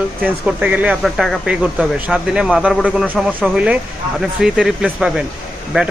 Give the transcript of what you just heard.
Change করতে গেলে আপনার টাকা পে করতে হবে। 7 দিনে মাদারবোর্ডে কোনো সমস্যা হলে আপনি ফ্রিতে রিপ্লেস পাবেন।